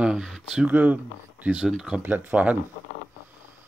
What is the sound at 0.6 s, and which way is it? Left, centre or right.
Speech, right.